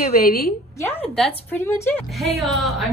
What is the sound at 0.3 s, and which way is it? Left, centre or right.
Speech, left.